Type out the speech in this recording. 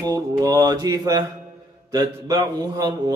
الراجفة تتبعها.